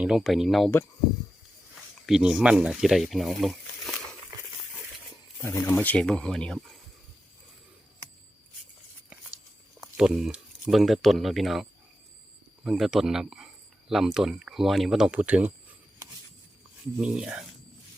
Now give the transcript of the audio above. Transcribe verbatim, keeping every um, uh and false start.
นี่ลงไปนี่เน่าเบิด ปีนี้มันนะที่ได้พี่น้องเบิ่ง พาพี่น้องมาเช็คเบิ่งหัวนี่ครับ ต้นเบิ่งแต่ต้นเนาะพี่น้อง เบิ่งแต่ต้นนะครับ ลำต้นหัวนี่ไม่ต้องพูดถึง นี่อะ